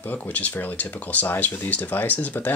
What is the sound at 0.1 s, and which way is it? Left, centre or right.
Speech, left.